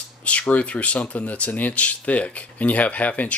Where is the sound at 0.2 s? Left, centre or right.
Left.